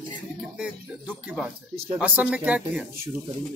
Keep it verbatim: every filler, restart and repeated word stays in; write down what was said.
ये कितने दुख की बात है। असम में क्या किया? शुरू करेंगे।